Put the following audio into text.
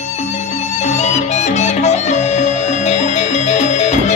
(no speech)